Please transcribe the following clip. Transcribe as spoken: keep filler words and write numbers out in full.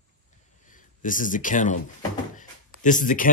This is the kennel. This is the kennel.